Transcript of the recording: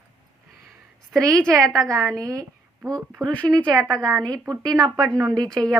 స్త్రీ చేత గాని పురుషుని చేత గాని పుట్టినప్పటి నుండి.